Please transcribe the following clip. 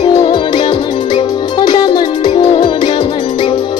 Bo daman bo, o daman bo, daman bo.